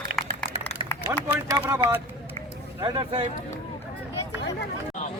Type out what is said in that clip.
1 point Jafrabad. Raider Saheb.